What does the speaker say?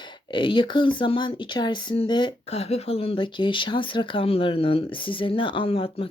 Yakın zaman içerisinde kahve falındaki şans rakamlarının size ne anlatmak